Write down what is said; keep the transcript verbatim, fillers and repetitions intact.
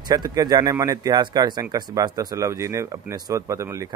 क्षेत्र के जाने माने इतिहासकार शंकर श्रीवास्तव शलभ जी ने अपने शोध पत्र में लिखा।